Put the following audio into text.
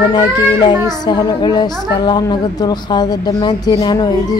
Wanaaga Ilaahay sahlo, culeyska Allah naga dulqaado dhammaantiin. Anoo idin.